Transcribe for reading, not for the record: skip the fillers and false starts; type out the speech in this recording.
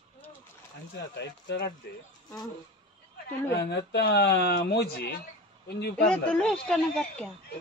ಅಂಚ ಐತ ರಡ್ಡೆ ನೆತ್ತ ಮೂಜಿ ಒಂಜಿ. ತುಳು ಇಷ್ಟನ ಬರ್ಕೆ.